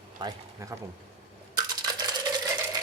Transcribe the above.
ไปนะครับผม